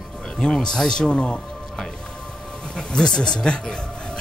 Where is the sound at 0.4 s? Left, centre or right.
Left.